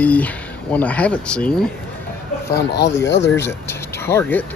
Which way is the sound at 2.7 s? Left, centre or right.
Left.